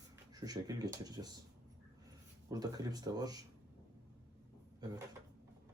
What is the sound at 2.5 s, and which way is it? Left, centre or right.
Speech, centre.